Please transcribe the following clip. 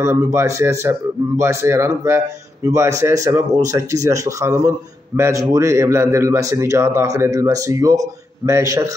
Mübahisə yaranıb və mübahisəyə səbəb 18 yaşlı xanımın məcburi evləndirilməsi, nikaha daxil edilməsi yox, məişət.